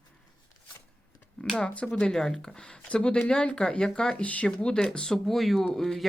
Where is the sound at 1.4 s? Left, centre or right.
Centre.